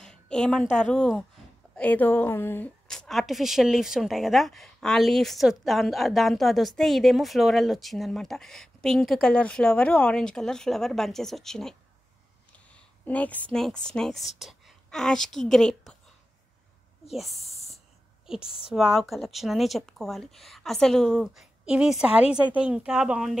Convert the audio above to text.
ఏమంటారు, ఏదో artificial leaves ఉంటాయి కదా, ఆ లీవ్స్ దాంతో అది వస్తే ఇదేమో ఫ్లోరల్ వచ్చిందనమాట. Pink colour flower, orange colour flower bunches వచ్చినాయి. Next next next Yaskhi grape. Yes, it's wow collection అనే చెప్పుకోవాలి. అసలు ఇవి శారీస్ అయితే ఇంకా బాగుండే.